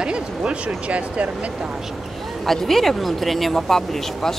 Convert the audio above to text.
Дворец большую часть Эрмитажа. А двери внутреннего поближе.